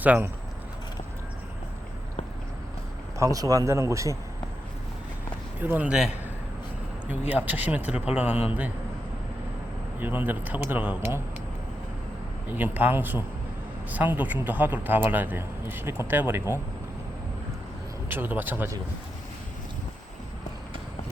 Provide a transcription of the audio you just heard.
상 방수가 안 되는 곳이 요런데, 여기 압착 시멘트를 발라놨는데 요런 데로 타고 들어가고, 이게 방수 상도 중도 하도를 다 발라야 돼요. 이 실리콘 떼버리고 저기도 마찬가지고.